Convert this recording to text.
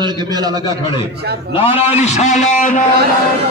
کہ میلہ لڳا کھڑے۔ نعرہ رسالت۔